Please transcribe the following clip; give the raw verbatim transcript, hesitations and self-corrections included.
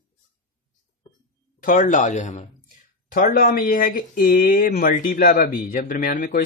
Third law जो है हमारा, थर्ड लॉ में ये है कि ए multiply by B, जब दरमियान में कोई।